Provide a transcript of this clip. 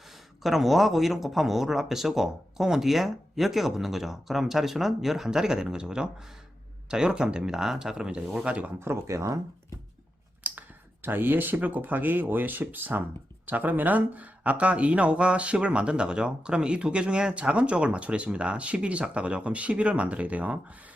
그럼 5하고 1은 곱하면 5를 앞에 쓰고 0은 뒤에 10개가 붙는 거죠. 그럼 자릿수는 11자리가 되는 거죠. 그죠? 자, 이렇게 하면 됩니다. 자, 그러면 이제 이걸 가지고 한번 풀어볼게요. 자, 2에 11 곱하기 5에 13. 자, 그러면은 아까 2나 5가 10을 만든다. 그죠? 그러면 이 두 개 중에 작은 쪽을 맞추랬습니다. 11이 작다. 그죠? 그럼 11을 만들어야 돼요.